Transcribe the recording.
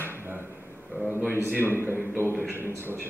Da. Noi zilnic avem două, trei ședințe la